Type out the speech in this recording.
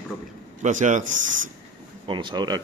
Propia. Gracias. Vamos ahora.